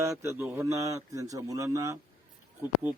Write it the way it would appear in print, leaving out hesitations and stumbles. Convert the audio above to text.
त्या दोघांना, त्यांच्या मुलांना खूप खूप.